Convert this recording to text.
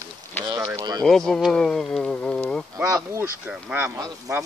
Старая память. Бабушка, мама, мама.